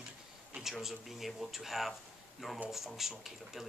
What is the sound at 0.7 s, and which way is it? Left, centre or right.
Speech, centre.